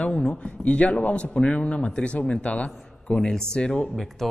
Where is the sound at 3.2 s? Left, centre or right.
Centre.